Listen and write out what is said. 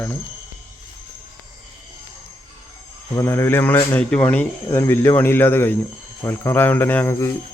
അപ്പോൾ നിലവിൽ നമ്മൾ നൈറ്റ് പണി ഏതായാലും വലിയ പണിയില്ലാതെ കഴിഞ്ഞു. കുഴൽക്കിണറായതുകൊണ്ട് തന്നെ ഞങ്ങൾക്ക്.